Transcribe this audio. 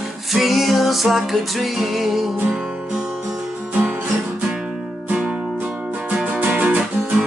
Feels like a dream.